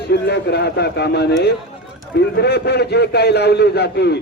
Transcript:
शिल्लक राहता कामा नये. पिंजरे पण जे काही लावले जातील.